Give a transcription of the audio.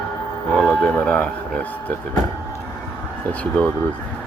Володимира Хрестителя. Це чудово, друзі.